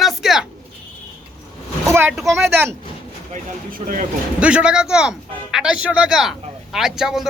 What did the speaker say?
আজকে? ও ভাই, একটু কমাই দেন। ভাই, দাম 200 টাকা কম। 200 টাকা কম, 2800 টাকা। আচ্ছা বন্ধু।